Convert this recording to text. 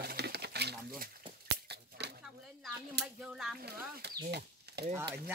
Ăn làm luôn. Ăn xong lên làm nhưng mấy giờ làm nữa. À, ở nhà.